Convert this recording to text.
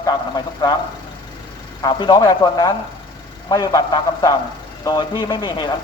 กากอนามัยทุกครั้ง หากพี่น้องประชาชนนั้น ไม่ปฏิบัติตามคำสั่ง โดยที่ไม่มีเหตุอัน